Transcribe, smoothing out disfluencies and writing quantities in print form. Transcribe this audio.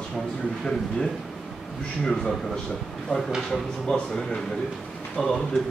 Çalışmamızı yürütelim diye düşünüyoruz arkadaşlar. Arkadaşlarımızın varsa önerileri alalım.